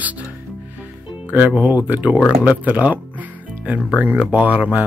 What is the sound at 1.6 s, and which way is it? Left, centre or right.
Speech, right.